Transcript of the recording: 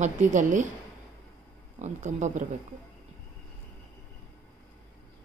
ಮಧ್ಯದಲ್ಲಿ ಒಂದು ಕಂಬ ಬರಬೇಕು.